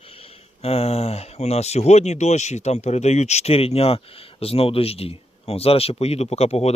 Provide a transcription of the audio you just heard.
У нас сьогодні дощ, і там передають 4 дня знов дожді. От, зараз ще поїду, поки погода.